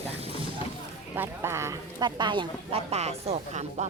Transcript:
วัดป่า วัดป่าหยังวัดป่าโศกขามป้อม